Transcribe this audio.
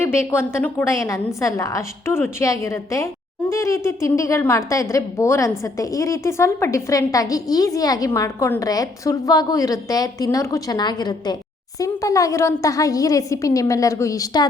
ಬೇಕು ಅಂತಲೂ ಕೂಡ ಏನು ಅನಿಸಲ್ಲ, ಅಷ್ಟು ರುಚಿಯಾಗಿರುತ್ತೆ. ಒಂದೇ ರೀತಿ ತಿಂಡಿಗಳು ಮಾಡ್ತಾ ಇದ್ದರೆ ಬೋರ್ ಅನಿಸುತ್ತೆ. ಈ ರೀತಿ ಸ್ವಲ್ಪ ಡಿಫ್ರೆಂಟಾಗಿ ಈಸಿಯಾಗಿ ಮಾಡಿಕೊಂಡ್ರೆ ಸುಲಭವಾಗೂ ಇರುತ್ತೆ, ತಿನ್ನೋರ್ಗೂ ಚೆನ್ನಾಗಿರುತ್ತೆ. ಸಿಂಪಲ್ ಆಗಿರುವಂತಹ ಈ ರೆಸಿಪಿ ನಿಮ್ಮೆಲ್ಲರಿಗೂ ಇಷ್ಟ.